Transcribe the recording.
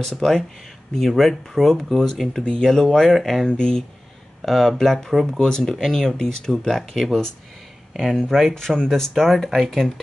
Supply. The red probe goes into the yellow wire and the black probe goes into any of these two black cables. And right from the start, I can